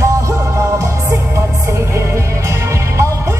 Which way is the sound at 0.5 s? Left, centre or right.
Right.